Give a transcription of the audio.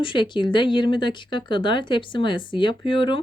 Bu şekilde 20 dakika kadar tepsi mayası yapıyorum.